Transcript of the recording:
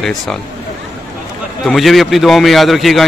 इस साल। तो मुझे भी अपनी दुआओं में याद रखिएगा।